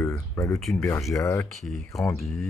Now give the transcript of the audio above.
Le Thunbergia qui grandit.